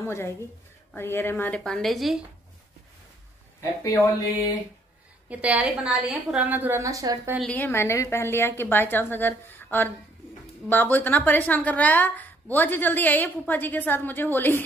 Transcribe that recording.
हो जाएगी। और ये रहे हमारे पांडे जी, हैप्पी होली। ये तैयारी बना ली है, पुराना धुराना शर्ट पहन लिए, मैंने भी पहन लिया कि बाय चांस अगर, और बाबू इतना परेशान कर रहा है, बुआ जी जल्दी आइए फूफा जी के साथ मुझे होली।